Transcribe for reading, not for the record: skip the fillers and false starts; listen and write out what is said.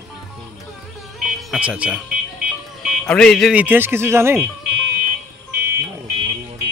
আচ্ছা আচ্ছা, আপনি এটার ইতিহাস কিছু জানেন?